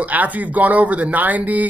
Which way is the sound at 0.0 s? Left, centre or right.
Right.